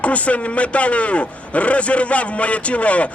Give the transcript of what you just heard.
Кусень металу розірвав моє тіло.